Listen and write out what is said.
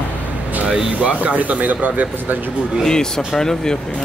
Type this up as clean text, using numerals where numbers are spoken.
Aí, igual a carne também, dá pra ver a porcentagem de gordura. Isso, a carne eu vi, eu pegar.